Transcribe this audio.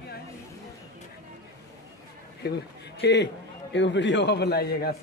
एगो वीडियो बनाइएगा।